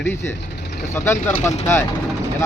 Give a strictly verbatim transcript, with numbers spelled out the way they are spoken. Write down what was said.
પેઢી છે એ સદંતર બંધ થાય એના.